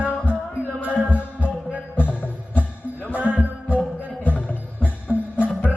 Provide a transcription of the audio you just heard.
เราเอ้ยเรามารำวงกัน เรามารำวงกัน